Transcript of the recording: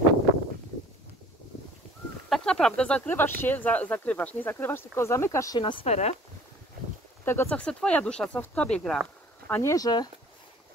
Tak naprawdę zakrywasz się, zakrywasz, nie zakrywasz, tylko zamykasz się na sferę tego, co chce twoja dusza, co w tobie gra, a nie, że